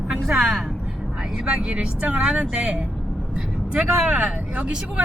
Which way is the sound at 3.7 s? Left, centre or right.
Right.